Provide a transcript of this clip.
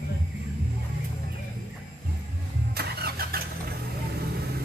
(no speech)